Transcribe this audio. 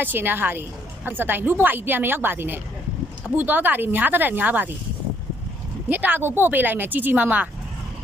ရှင်တဲ့ဟာတွေအစတိုင်းလူဘဝကြီးပြန်မရောက်ပါစေနဲ့။အပူတော့ကတွေများတဲ့များပါစေ။မေတ္တာကိုပို့ပေးလိုက်မယ်ကြီးကြီးမားမား။